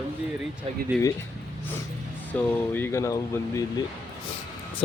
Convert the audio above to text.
ಬಂದು ರೀಚ್ ಆಗಿದ್ದೀವಿ. ಸೊ ಈಗ ನಾವು ಬಂದು ಇಲ್ಲಿ.